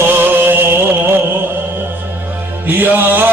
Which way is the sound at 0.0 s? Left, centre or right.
Right.